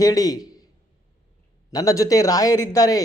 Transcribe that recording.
ಹೇಳಿ, ನನ್ನ ಜೊತೆ ರಾಯರಿದ್ದಾರೆ.